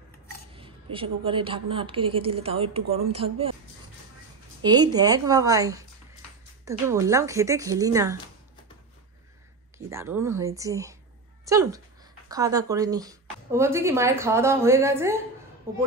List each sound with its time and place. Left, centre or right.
0.9 s speech: centre
4.6 s speech: centre
9.8 s speech: centre